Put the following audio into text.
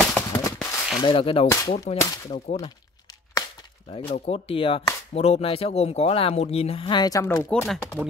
Đấy. Còn đây là cái đầu cốt các bác nhá, cái đầu cốt này. Đấy, cái đầu cốt thì một hộp này sẽ gồm có là 1200 đầu cốt này.